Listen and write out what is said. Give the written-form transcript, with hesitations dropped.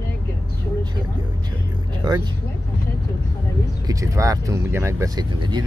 Úgyhogy. Kicsit vártunk, ugye megbeszéltünk egy.